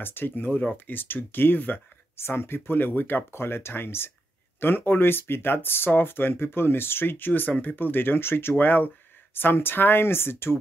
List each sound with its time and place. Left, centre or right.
0.0 s speech: left